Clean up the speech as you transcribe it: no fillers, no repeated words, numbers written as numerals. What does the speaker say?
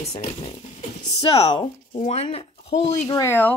Anything. So, one holy grail.